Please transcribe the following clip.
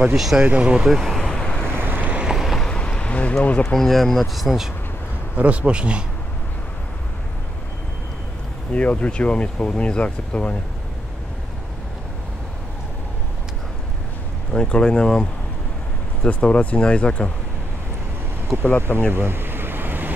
21 zł. No i znowu zapomniałem nacisnąć rozpocznij. I odrzuciło mi z powodu niezaakceptowania. No i kolejne mam z restauracji na Izaka. Kupę lat tam nie byłem.